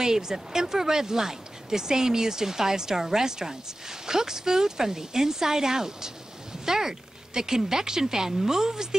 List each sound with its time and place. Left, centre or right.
0.0 s speech: centre